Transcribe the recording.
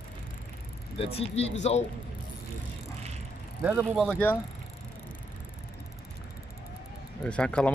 Der zieht wie Sau. Nerede bu balık ya? Sen kalamar.